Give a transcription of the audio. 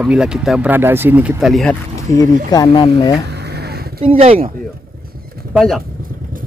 Bila kita berada di sini, kita lihat kiri kanan ya. Ini jaing. Iya. Panjang.